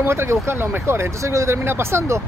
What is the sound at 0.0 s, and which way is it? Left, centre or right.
Speech, right.